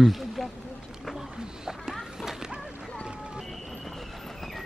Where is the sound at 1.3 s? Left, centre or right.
Centre.